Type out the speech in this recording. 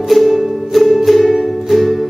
(no speech)